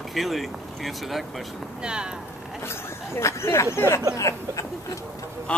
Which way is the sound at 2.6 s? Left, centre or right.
Left.